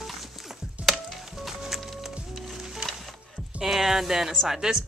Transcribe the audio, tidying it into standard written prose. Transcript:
And then inside this